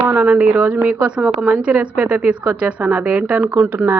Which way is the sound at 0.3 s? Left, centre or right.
Right.